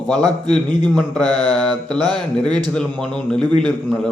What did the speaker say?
வழக்கு நீதிமன்றத்தில் நிறைவேற்றுதல் மனு நிலுவையில் இருக்கும்.